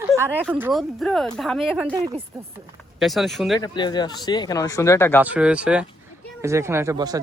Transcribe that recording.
আর এখন রৌদ্র ঘামে এখন যাবে পিসতেছে। গাইস, অনেক সুন্দর একটা প্লেসে আসছি। এখানে অনেক সুন্দর একটা গাছ রয়েছে। এই যে এখানে একটা বসার।